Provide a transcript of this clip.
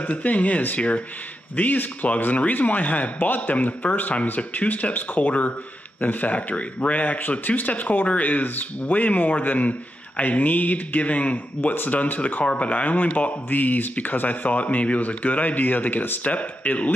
The thing is here, these plugs, and the reason why I bought them the first time is they're 2 steps colder than factory. Actually, 2 steps colder is way more than I need given what's done to the car, but I only bought these because I thought maybe it was a good idea to get a step at